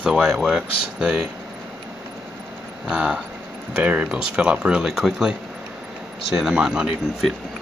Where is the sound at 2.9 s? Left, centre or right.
Centre.